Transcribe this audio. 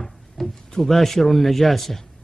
تباشر النجاسة.